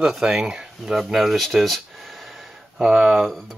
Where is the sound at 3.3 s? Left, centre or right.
Centre.